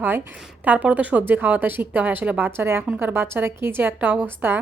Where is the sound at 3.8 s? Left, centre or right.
Right.